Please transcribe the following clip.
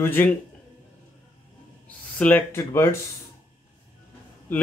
Using selected words.